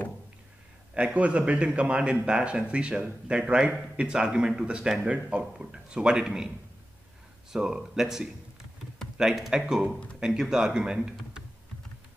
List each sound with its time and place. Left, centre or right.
0.9 s speech: right
7.5 s speech: centre